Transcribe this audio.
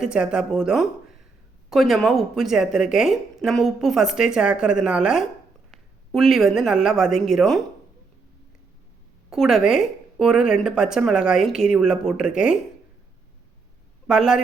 சேர்த்தா போதும். கொஞ்சமாக உப்பும் சேர்த்துருக்கேன். நம்ம உப்பு ஃபஸ்ட்டே சேர்க்கறதுனால உள்ளி வந்து நல்லா வதங்கிரும். கூடவே ஒரு 2 பச்சை மிளகாயும் கீறி உள்ளே போட்டிருக்கேன். பல்லாரி.